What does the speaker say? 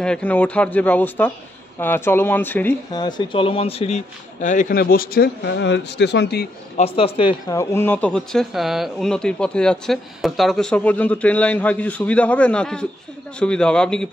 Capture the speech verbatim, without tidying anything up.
এখানে ওঠার যে ব্যবস্থা, চলমান সিঁড়ি, সেই চলমান সিঁড়ি এখানে বসছে। স্টেশনটি আস্তে আস্তে উন্নত হচ্ছে, উন্নতির পথে যাচ্ছে। তারকেশ্বর পর্যন্ত ট্রেন লাইন হয় কিছু সুবিধা হবে না? কিছু সুবিধা হবে। আপনি কি